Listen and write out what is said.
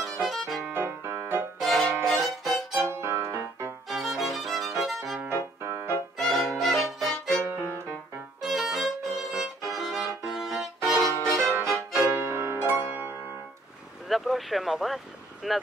Запрошуємо вас на